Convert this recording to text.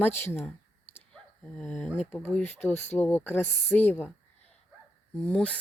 Смачна, не побоюсь того слова, красива.